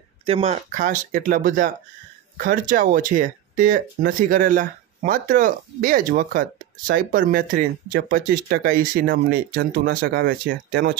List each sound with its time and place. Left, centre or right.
0.3 s speech: right